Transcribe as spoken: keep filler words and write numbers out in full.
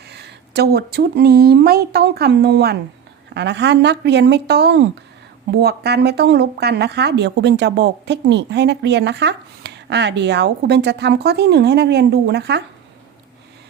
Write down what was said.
โจทย์ชุดนี้ไม่ต้องคำนวณนะคะ นักเรียนไม่ต้อง บวกกันไม่ต้องลบกันนะคะ เดี๋ยวครูเบนจะบอกเทคนิคให้นักเรียนนะคะ อ่าเดี๋ยวครูเบนจะทำข้อที่หนึ่งให้นักเรียนดูนะคะ